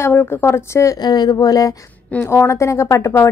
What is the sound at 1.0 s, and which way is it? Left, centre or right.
Speech, left.